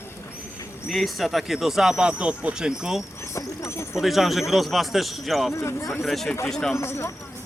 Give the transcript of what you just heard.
Miejsca takie do zabaw, do odpoczynku. Podejrzewam, że gros Was też działa w tym zakresie gdzieś tam.